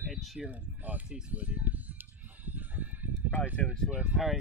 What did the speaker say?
Ed Sheeran. Oh, T Switty. Probably Taylor Swift. All right.